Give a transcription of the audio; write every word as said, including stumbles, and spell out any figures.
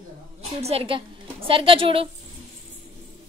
చూడు సరిగ్గా, సరిగ్గా చూడు.